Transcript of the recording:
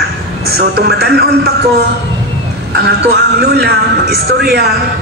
So, tung batan-on pa ko, ang ako ang lola, mag-istorya.